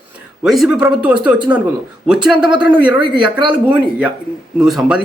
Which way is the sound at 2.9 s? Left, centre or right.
Centre.